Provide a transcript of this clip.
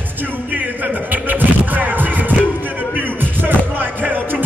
2 years as another man being used and abused, served like hell to.